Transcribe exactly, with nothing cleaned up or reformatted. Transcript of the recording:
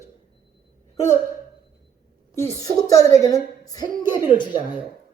그래서 이 수급자들에게는 생계비를 주잖아요.